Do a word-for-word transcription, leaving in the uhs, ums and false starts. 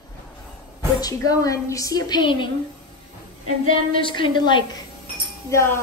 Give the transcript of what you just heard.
Which you go in, you see a painting, and then there's kind of like the